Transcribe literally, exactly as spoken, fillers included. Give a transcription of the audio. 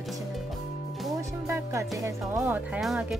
붙이는 것, 그리고 신발까지 해서 다양하게.